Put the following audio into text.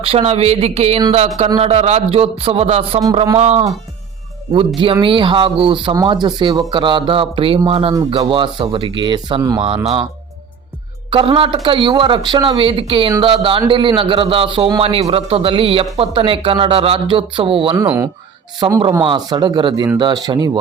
ರಕ್ಷಣಾ ವೇದಿಕೆಯಿಂದ ಕನ್ನಡ ರಾಜ್ಯೋತ್ಸವದ ಸಂಭ್ರಮ. ಉದ್ಯಮಿ ಹಾಗೂ ಸಮಾಜ ಸೇವಕರಾದ ಪ್ರೇಮಾನಂದ್ ಗವಾಸ್ ಅವರಿಗೆ ಸನ್ಮಾನ. ಕರ್ನಾಟಕ ಯುವ ರಕ್ಷಣಾ ವೇದಿಕೆಯಿಂದ ದಾಂಡೇಲಿ ನಗರದ ಸೋಮಾನಿ ವೃತ್ತದಲ್ಲಿ 70ನೇ ಕನ್ನಡ ರಾಜ್ಯೋತ್ಸವವನ್ನು ಸಂಭ್ರಮ ಸಡಗರದಿಂದ ಶನಿವಾರ.